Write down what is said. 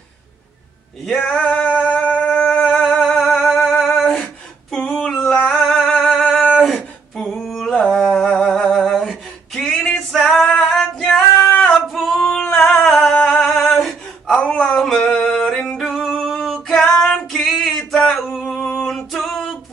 Ya, pulang, pulang, kini saatnya pulang. Allah merindukan kita untuk.